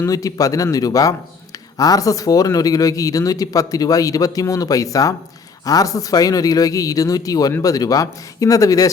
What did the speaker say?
211 രൂപ. RSS 4-ന് ഒരു കിലോയ്ക്ക് 210 രൂപ 23 പൈസ. RSS 5-ന് ഒരു കിലോയ്ക്ക് 209 രൂപ. ഇന്നത്തെ വിദേശ